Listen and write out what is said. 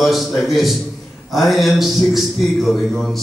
Goes like this. I am 60 going on.